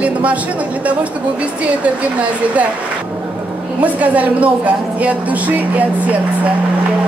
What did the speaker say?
На машину для того, чтобы увезти это в гимназию, да. Мы сказали много и от души, и от сердца.